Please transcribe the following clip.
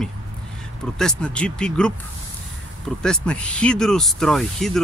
Протест на GP Group, протест на Хидрострой.